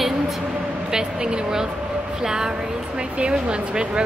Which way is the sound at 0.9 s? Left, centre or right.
Centre.